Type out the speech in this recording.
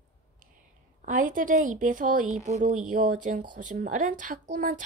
아이들의 입에서 입으로 이어진 거짓말은 자꾸만.